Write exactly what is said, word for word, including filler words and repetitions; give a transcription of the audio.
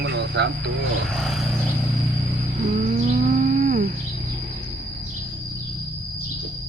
มันออกสามตัว อืม